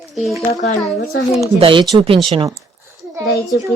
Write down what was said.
దీర్ఘకాలము సహించును. దయచూపించును. దయచూపి.